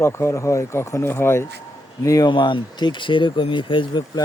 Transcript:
প্রখর হয়, কখনো হয় ম্রিয়মাণ। ঠিক সেরকমই ফেসবুক।